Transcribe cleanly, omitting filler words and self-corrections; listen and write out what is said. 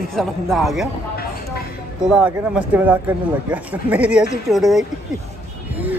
ऐसा बंदा आ गया तो आके ना मस्ती मजाक करने लग गया, तो मेरी ऐसी छूट गई।